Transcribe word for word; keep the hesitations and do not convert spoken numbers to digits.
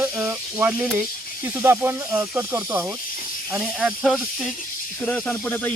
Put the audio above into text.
वाढलेली आहे, ती सुद्धा आपण कट करतो आहोत. आणि at third stage इकडं साधारणपणे आता.